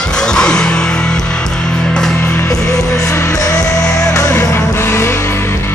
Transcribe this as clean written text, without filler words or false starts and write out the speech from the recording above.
Is a man alive?